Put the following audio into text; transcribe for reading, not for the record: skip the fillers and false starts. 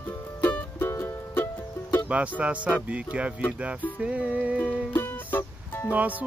Basta saber que a vida fez nosso.